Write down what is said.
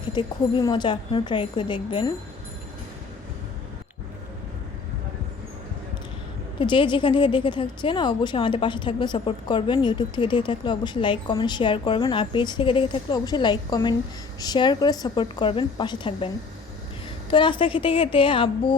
খেতে খুবই মজা, আপনারা ট্রাই করে দেখবেন। তো যে যেখান থেকে দেখে থাকছেন অবশ্যই আমাদের পাশে থাকবেন, সাপোর্ট করবেন। ইউটিউব থেকে দেখে থাকলে অবশ্যই like comment share করবেন, আর পেজ থেকে দেখে থাকলে অবশ্যই like comment share করে সাপোর্ট করবেন, পাশে থাকবেন। তো নাস্তা খেতে খেতে আব্বু।